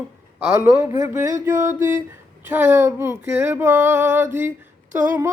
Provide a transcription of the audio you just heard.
আলো ভেবে যদি ছায়া বুকে বাঁধি তোমার।